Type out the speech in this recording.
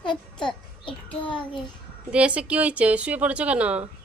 একটু আগে। দিয়ে এসে কি হয়েছে? শুয়ে পড়েছো কেন?